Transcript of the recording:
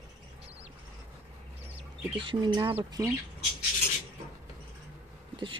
Bir de şu minnağa bakayım. Bir de şu.